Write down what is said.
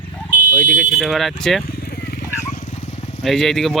ওইদিকে ছুটে বেড়াচ্ছে। এই যে এইদিকে।